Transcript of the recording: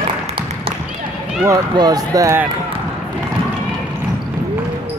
What was that?